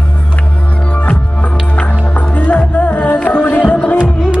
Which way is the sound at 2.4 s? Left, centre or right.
Left.